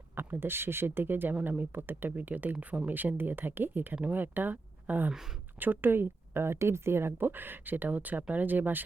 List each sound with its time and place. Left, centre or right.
0.2 s speech: right